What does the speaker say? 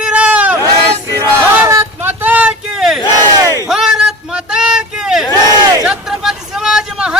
Bharat Mata key, Bharat Mata key, Chhatrapati Shivaji.